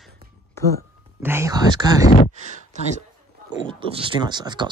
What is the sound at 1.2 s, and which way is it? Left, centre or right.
Speech, centre.